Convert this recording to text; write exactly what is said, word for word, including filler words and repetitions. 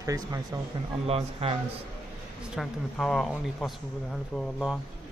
Place myself in Allah's hands. Strength and power are only possible with the help of Allah.